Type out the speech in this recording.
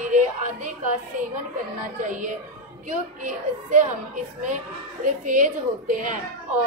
आदि का सेवन करना चाहिए, क्योंकि इससे हम इसमें रफेज होते हैं। और।